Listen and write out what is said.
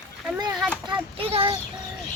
আমি হাত হাঁটতে।